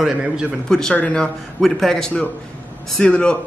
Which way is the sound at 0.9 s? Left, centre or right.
Centre.